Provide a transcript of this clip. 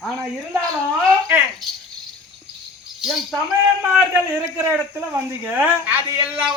ஆனா இருந்தாலும் என் தமிழன்மார்கள் இருக்கிற இடத்துல வந்தீங்க. அது எல்லாம்.